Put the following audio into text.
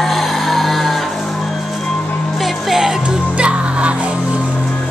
Prepare to die!